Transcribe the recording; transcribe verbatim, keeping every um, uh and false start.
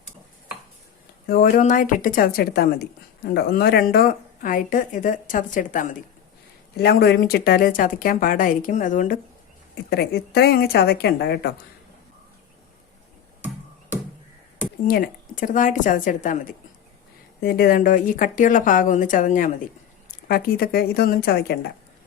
ഇത് ഓരോന്നായിട്ടിട്ട് ചതച്ചെടുത്താൽ മതി. കണ്ടോ, ഒന്നോ രണ്ടോ ആയിട്ട് ഇത് ചതച്ചെടുത്താൽ മതി. എല്ലാം കൂടെ ഒരുമിച്ചിട്ടാൽ ചതയ്ക്കാൻ പാടായിരിക്കും. അതുകൊണ്ട് ഇത്രയും ഇത്രയും അങ്ങ് ചതയ്ക്കണ്ട കേട്ടോ. ഇങ്ങനെ ചെറുതായിട്ട് ചതച്ചെടുത്താൽ മതി. ഇതിന്റെ ഇതുണ്ടോ, ഈ കട്ടിയുള്ള ഭാഗം ഒന്ന് ചതഞ്ഞാൽ മതി. ബാക്കി ഇതൊക്കെ ഇതൊന്നും ചതയ്ക്കണ്ട.